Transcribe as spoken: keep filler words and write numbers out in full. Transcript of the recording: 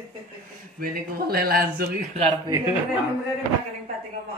Bene ku mulai langsung iki karepe. Mrene mrene makan pati ngomong.